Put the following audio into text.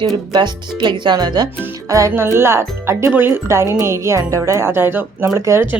ഒരു best place ആണത്. അതായത് നല്ല അടിപൊളി ഡൈനിങ് ഏരിയ ഉണ്ട് അവിടെ. അതായത് നമ്മൾ കയറി.